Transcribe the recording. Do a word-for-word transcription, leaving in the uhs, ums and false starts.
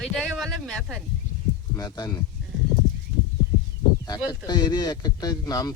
ওইটাকে বলে মেথানি। মেতানি। এক একটা এরিয়া এক একটা নাম।